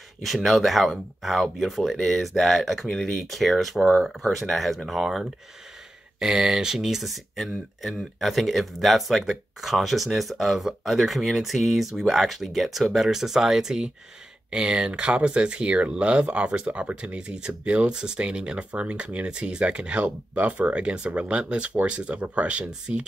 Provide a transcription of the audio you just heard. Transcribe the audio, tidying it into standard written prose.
You should know that how beautiful it is that a community cares for a person that has been harmed. And she needs to see, and I think if that's like the consciousness of other communities, we will actually get to a better society. And Khapa says here, love offers the opportunity to build, sustaining, and affirming communities that can help buffer against the relentless forces of oppression. Seek